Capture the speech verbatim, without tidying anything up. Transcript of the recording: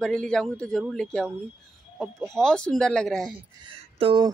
बरेली जाऊंगी तो ज़रूर लेके आऊँगी। और बहुत सुंदर लग रहा है। तो।